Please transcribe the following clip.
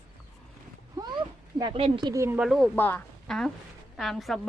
อยากเล่นขี้ดินบ่ลูกบ่ เอ้า ตามสบ